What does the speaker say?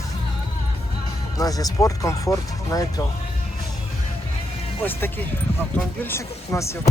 У нас є спорт, комфорт, нейтрал. Ось такий автомобільчик у нас є.